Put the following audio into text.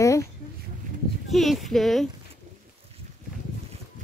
Keyifli.